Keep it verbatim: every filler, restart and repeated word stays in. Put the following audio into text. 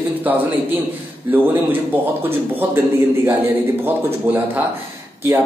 Two thousand eighteen लोगों ने मुझे बहुत कुछ, बहुत गंदी गंदी गालियां दी थी, बहुत कुछ बोला था कि आप।